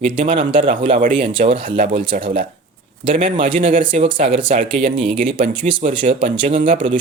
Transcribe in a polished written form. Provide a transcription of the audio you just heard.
विद्यमान आमदार राहुल आवाडे यांच्यावर हल्लाबोल चढवला. दरम्यान माजी नगरसेवक सागर चाळके यांनी गेली 25 वर्ष पंचगंगा प्रदूषण.